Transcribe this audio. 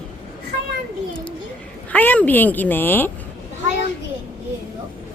하얀 비행기? 하얀 비행기네. 하얀 비행기예요.